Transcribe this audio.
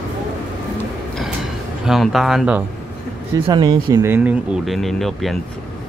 采用大安的 C301型005006编组。